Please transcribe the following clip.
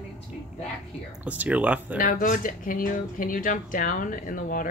Need to be back here. What's to your left there? Now go. Can you jump down in the water?